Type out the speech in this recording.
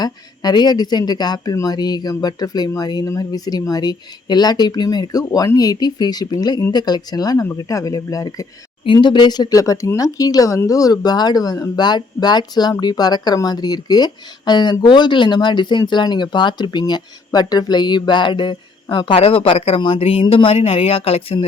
நிறைய டிசைன் இருக்குது. ஆப்பிள் மாதிரி, பட்டர்ஃப்ளை மாதிரி, இந்த மாதிரி விசிறி மாதிரி எல்லா டைப்லேயுமே இருக்குது. 180 ஃப்ரீ ஷிப்பிங்கில் இந்த கலெக்ஷன்லாம் நம்மக்கிட்ட அவைலபிளாக இருக்குது. இந்த பிரேஸ்லெட்டில் பார்த்தீங்கன்னா கீழே வந்து ஒரு பேட்ஸ்லாம் அப்படியே பறக்கிற மாதிரி இருக்குது. அது கோல்டில் இந்த மாதிரி டிசைன்ஸ்லாம் நீங்கள் பார்த்துருப்பீங்க. பட்டர்ஃப்ளை, பேடு, பறவை பறக்கிற மாதிரி இந்த மாதிரி நிறையா கலெக்ஷன்.